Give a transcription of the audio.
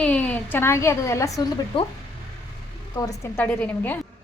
ಚೆನ್ನಾಗಿ ಅದು ಎಲ್ಲ ಸುಲಿದ್ಬಿಟ್ಟು ತೋರಿಸ್ತೀನಿ ತಡೀರಿ ನಿಮಗೆ.